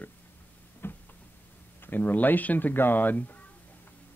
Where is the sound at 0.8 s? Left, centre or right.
Left.